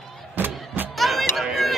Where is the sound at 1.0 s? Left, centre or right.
Centre.